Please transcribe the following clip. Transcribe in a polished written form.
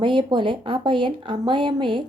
അമ്മയെപ്പോലെ ആ പയ്യൻ അമ്മായിയമ്മയെ.